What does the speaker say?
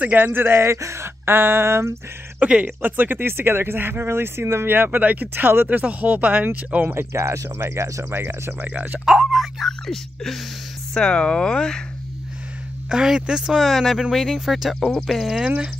Again today. Okay, let's look at these together because I haven't really seen them yet, but I could tell that there's a whole bunch. Oh my gosh, oh my gosh, oh my gosh, oh my gosh, oh my gosh. So, all right, this one, I've been waiting for it to open.